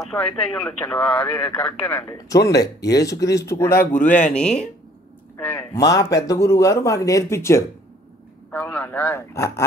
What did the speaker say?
అయితే అయ్యి ఉండొచ్చండి, అది కరెక్టేనండి. చూడండి, యేసుక్రీస్తు కూడా గురువే అని మా పెద్ద గురువు గారు మాకు నేర్పించారు. అవునండి.